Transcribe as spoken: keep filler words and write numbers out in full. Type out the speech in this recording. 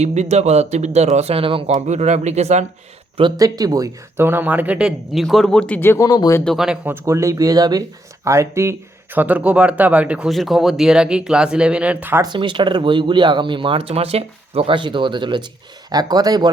জীববিদ্যা, পদার্থবিদ্যা, রসায়ন এবং কম্পিউটার অ্যাপ্লিকেশান প্রত্যেকটি বই তোমরা মার্কেটের নিকটবর্তী যে কোনো বইয়ের দোকানে খোঁজ করলেই পেয়ে যাবে। আরেকটি সতর্কবার্তা বা একটি খুশির খবর দিয়ে রাখি, ক্লাস ইলেভেনের থার্ড সেমিস্টারের বইগুলি আগামী মার্চ মাসে প্রকাশিত হতে চলেছে। এক কথায় বলা।